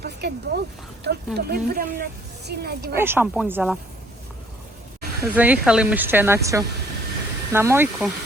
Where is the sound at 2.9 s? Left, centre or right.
Centre.